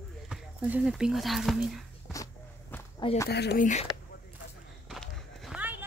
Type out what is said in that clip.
No sé dónde pingo está Romina. Allá está Romina.